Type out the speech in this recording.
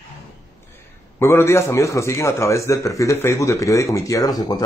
Muy buenos días, amigos que nos siguen a través del perfil de Facebook del periódico Mi Tierra. Nos encontramos.